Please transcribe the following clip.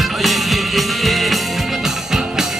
เอาเย่เย่เย่เย่ก็ตาม